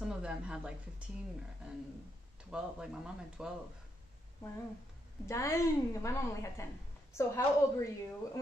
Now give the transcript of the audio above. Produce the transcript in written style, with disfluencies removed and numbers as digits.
Some of them had like 15 and 12. Like my mom had 12. Wow. Dang. My mom only had 10. So how old were you?